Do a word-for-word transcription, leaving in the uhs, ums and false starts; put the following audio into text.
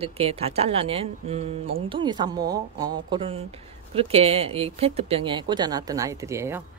이렇게 다 잘라낸 음, 몽둥이 삽목 어, 그런 그렇게 이 페트병에 꽂아놨던 아이들이에요.